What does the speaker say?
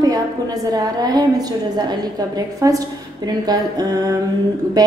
पे आपको नज़र आ रहा है मिस्टर रज़ा अली का ब्रेकफास्ट, फिर उनका।